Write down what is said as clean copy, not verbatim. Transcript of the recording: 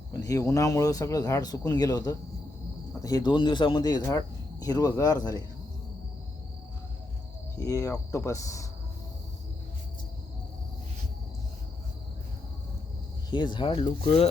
पण हे उन्हामुळं सगळं झाड सुकून गेलं होतं. आता हे 2 दिवसामध्ये झाड हिरवंगार झाले. हे ऑक्टोपस, हे झाड लोक.